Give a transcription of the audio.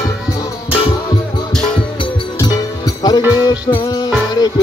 Hare Krishna, Hare.